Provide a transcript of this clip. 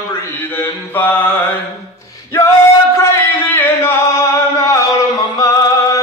Breathing fine. You're crazy and I'm out of my mind.